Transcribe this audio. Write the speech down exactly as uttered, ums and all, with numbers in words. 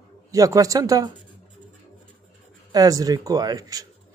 या क्वेश्चन था, as required.